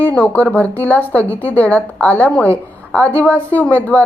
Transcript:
नोकर भरतीला स्थगिती देण्यात आल्यामुळे आदिवासी उमेदवार.